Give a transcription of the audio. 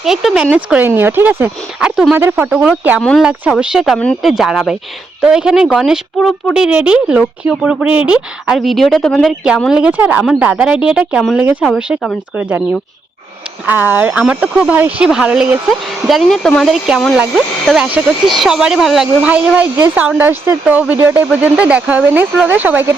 একটু ম্যানেজ করে নিও, ঠিক আছে? আর তোমাদের ফটোগুলো কেমন লাগছে অবশ্যই কমেন্টে জানাবে। তো এখানে গণেশ পুরোপুরি রেডি, লক্ষ্মীও পুরোপুরি রেডি। আর ভিডিওটা তোমাদের কেমন লেগেছে আর আমার দাদার আইডিয়াটা কেমন লেগেছে অবশ্যই কমেন্টস করে জানিও। আর আমার তো খুব বেশি ভালো লেগেছে, জানি না তোমাদের কেমন লাগবে, তবে আশা করছি সবারই ভালো লাগবে। ভাই রে ভাই, যে সাউন্ড আসছে। তো ভিডিওটা এই পর্যন্ত, দেখা হবে নেক্সট ব্লগে। সবাইকে।